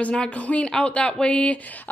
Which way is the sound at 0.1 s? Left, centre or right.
Centre.